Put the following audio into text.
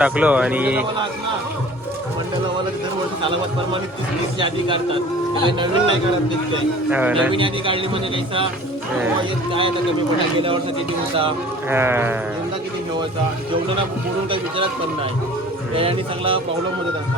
टाकलो आणि मंडळावाला दरवर्षी सालाबाद प्रमाणे तीच तीच यादी काढतात, काही नवीन नाही करत ते काही. हो ना. नवीन यादी काढली म्हणजे कैसा काय आता कमी पडला, गेल्या वर्षी किती होता, यंदा किती ठेवायचा, जेवणाला बोलून काही विचारत पण नाही. त्याने सगळा प्रॉब्लेम होतो त्यांचा.